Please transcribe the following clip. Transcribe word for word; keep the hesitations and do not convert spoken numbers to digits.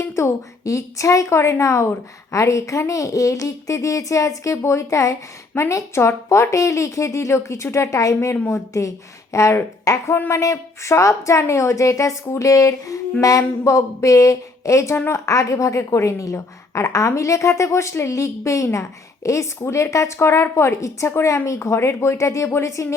কিন্তু ইচ্ছাই করে না ওর। আর এখানে এ লিখতে দিয়েছে আজকে বইটায়, মানে চটপট এ লিখে দিল কিছুটা টাইমের মধ্যে। আর এখন মানে সব জানে ও যে এটা স্কুলের ম্যাম বকবে, এই জন্য আগে ভাগে করে নিল। আর আমি লেখাতে বসলে লিখবেই না। এই স্কুলের কাজ করার পর ইচ্ছা করে আমি ঘরের বইটা দিয়ে বলেছি।